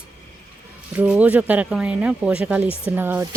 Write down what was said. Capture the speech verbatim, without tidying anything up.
రోజు ఒక రకమైన పోషకాలు ఇస్తున్నా కాబట్టి.